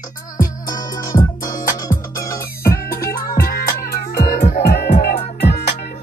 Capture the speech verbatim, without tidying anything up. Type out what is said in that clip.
(no speech)